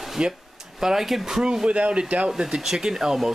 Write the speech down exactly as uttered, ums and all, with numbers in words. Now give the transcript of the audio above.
Yep. But I can prove without a doubt that the Chicken Elmo